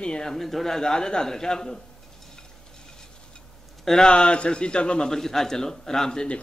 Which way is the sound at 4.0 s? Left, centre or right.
Left.